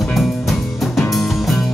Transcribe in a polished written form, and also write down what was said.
(no speech)